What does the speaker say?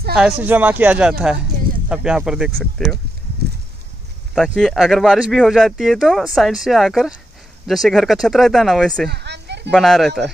ऐसे जमा किया जाता है, आप यहाँ पर देख सकते हो, ताकि अगर बारिश भी हो जाती है तो साइड से आकर, जैसे घर का छत रहता है ना, वैसे बना रहता है।